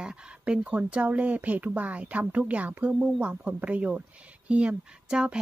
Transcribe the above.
เป็นคนเจ้าเล่ห์เพทุบาย ทำทุกอย่างเพื่อมุ่งหวังผลประโยชน์ เหี้ยม เจ้าแผ